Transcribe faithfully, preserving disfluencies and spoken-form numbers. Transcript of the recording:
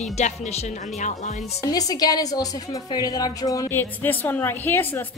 The definition and the outlines. And this again is also from a photo that I've drawn. It's this one right here, so that's the